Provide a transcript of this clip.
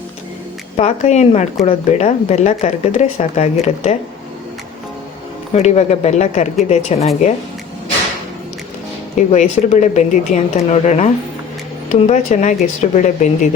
ಪಾಕ ಏನು ಮಾಡ್ಕೊಳ್ಳೋದು ಬೇಡ, ಬೆಲ್ಲ ಕರಗಿದ್ರೆ ಸಾಕಾಗಿರುತ್ತೆ. ನೋಡಿ, ಇವಾಗ ಬೆಲ್ಲ ಕರಗಿದೆ ಚೆನ್ನಾಗೆ. ಈಗ ಹೆಸರುಬೇಳೆ ಬೆಂದಿದೆಯಾ ಅಂತ ನೋಡೋಣ. ತುಂಬ ಚೆನ್ನಾಗಿ ಹೆಸರುಬೇಳೆ ಬೆಂದಿದೆ.